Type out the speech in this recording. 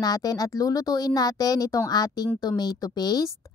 Natin at lulutuin natin itong ating tomato paste.